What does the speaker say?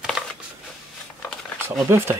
It's like my birthday.